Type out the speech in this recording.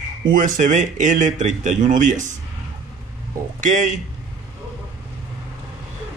USB L3110. Ok.